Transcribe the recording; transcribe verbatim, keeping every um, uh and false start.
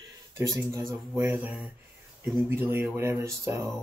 They're saying because of weather, it may be delayed or whatever. So.